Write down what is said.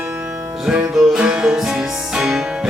Re, do, re, do, si, si.